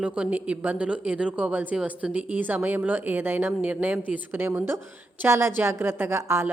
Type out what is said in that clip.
కొన్ని ఇబ్బందులు ఎదుర్కోవాల్సి వస్తుంది. ఈ సమయంలో ఏదైనా నిర్ణయం తీసుకునే ముందు చాలా జాగ్రత్తగా.